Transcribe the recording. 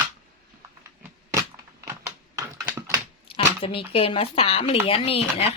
อาจจะมีเกินมา3เหรียญนี่นะ